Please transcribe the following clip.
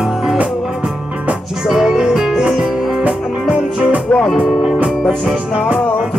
She's all the thing a man should want, but she's not.